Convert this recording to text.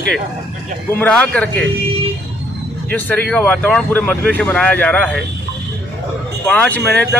के गुमराह करके जिस तरीके का वातावरण पूरे मध्य प्रदेश में बनाया जा रहा है, 5 महीने तक।